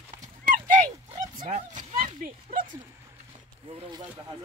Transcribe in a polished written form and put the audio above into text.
مردی.